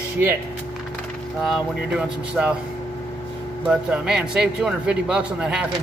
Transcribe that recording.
Shit when you're doing some stuff. But man, save 250 bucks on that half-inch.